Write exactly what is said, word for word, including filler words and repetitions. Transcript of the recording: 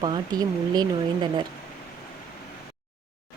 பாட்டியும் உள்ளே நுழைந்தனர்.